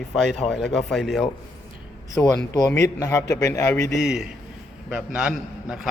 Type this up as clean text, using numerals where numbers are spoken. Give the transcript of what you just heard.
ไฟถอยแล้วก็ไฟเลี้ยว ส่วนตัวมิดนะครับจะเป็น LED แบบนั้นนะครั